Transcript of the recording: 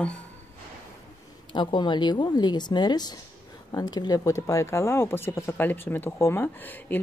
Ακόμα λίγο, λίγες μέρες. Αν και βλέπω ότι πάει καλά, όπως είπα θα καλύψω με το χώμα.